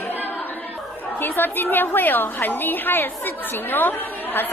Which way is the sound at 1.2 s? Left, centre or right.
Left.